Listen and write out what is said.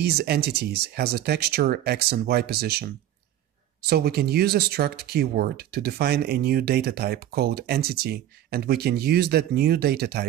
These entities has a texture X and Y position. So we can use a struct keyword to define a new data type called entity, and we can use that new data type.